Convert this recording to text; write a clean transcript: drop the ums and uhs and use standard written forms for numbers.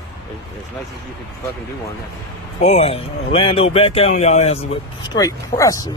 As much as you could fucking do one. Boy, Orlando back on y'all asses with straight pressure.